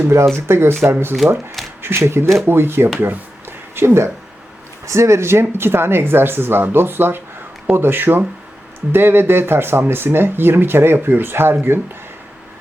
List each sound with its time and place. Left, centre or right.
0.0 s speech: right